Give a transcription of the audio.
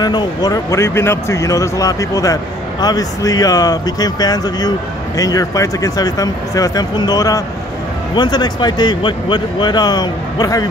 To know what have you been up to? You know, there's a lot of people that obviously became fans of you and your fights against Sebastian Fundora. When's the next fight date? What have you